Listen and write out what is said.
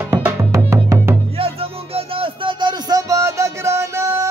یا زمونږ ناسته در سبا د ګرانه.